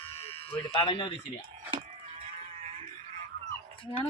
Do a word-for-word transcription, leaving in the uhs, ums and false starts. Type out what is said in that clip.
ওইটা তাড়াইনাও দিছি না।